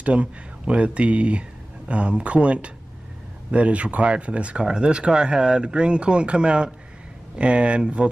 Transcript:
With the coolant that is required for this car. This car had green coolant come out and